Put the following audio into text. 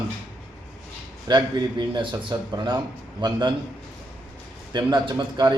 પ્રયાગપીરી પીરને સતસત પ્રણામ, વંદન. તેમના ચમત્કારી.